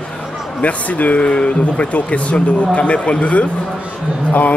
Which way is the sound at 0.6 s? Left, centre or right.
Left.